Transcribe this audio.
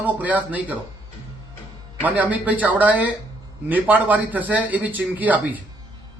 પ્રયાસ નહીં કરો. માન્ય અમિતભાઈ ચાવડાએ નેપાળવાળી થશે એવી ચીમકી આપી છે.